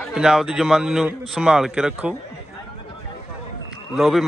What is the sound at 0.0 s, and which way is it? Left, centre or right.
A man's voice, centre.